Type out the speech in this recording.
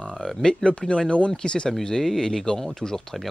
Mais le plurineurone qui sait s'amuser, élégant, toujours très bien.